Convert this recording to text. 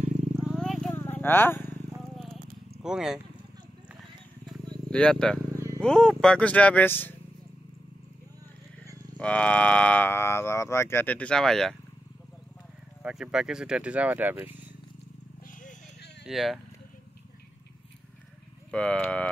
Hah? Kunge. Lihat dah. Bagus dah habis. Wah, selamat pagi, ada di sawah ya? Pagi-pagi sudah di sawah dah habis. Iya.